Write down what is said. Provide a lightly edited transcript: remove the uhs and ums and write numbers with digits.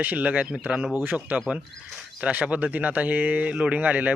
शिल्लक आहेत मित्रांनो, बघू शकतो आपण. तर अशा पद्धतीनं आता हे लोडिंग आलेलं आहे.